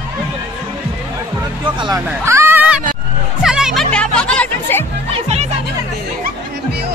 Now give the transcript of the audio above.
কিয় কালাৰ নাই? চালা, ইমান বেয়া পোৱা কালাৰটো দিছে। ইফালে।